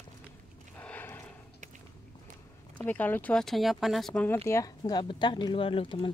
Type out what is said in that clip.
Tapi kalau cuacanya panas banget ya, nggak betah di luar loh teman.